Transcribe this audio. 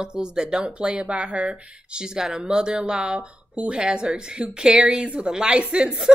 Uncles that don't play about her. She's got a mother-in-law who has her, who carries with a license.